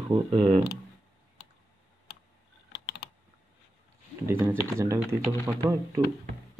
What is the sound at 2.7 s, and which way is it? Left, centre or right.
Typing, left.